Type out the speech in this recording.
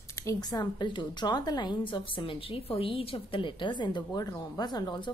Example 2. Draw the lines of symmetry for each of the letters in the word rhombus and also